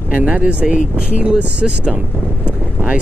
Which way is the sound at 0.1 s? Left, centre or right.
Right.